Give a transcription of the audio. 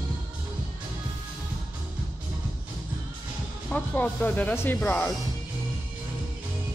Hot water, the zebra out.